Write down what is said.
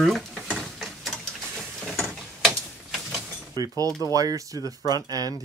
We pulled the wires through the front end.